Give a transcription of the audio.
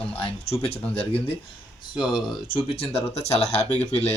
ఆయనకు చూపించడం జరిగింది. సో చూపించిన తర్వాత చాలా హ్యాపీగా ఫీల్ అయ్యారు.